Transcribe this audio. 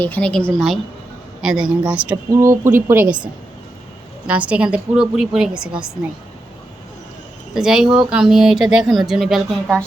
এখানে কিন্তু নাই। হ্যাঁ দেখেন গাছটা পুরোপুরি পড়ে গেছে, গাছটা এখান থেকে পুরোপুরি পড়ে গেছে, গাছ নাই। তো যাই হোক, আমি এটা দেখানোর জন্য ব্যালকনিতে।